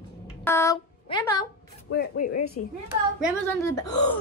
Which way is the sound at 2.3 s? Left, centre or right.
Left.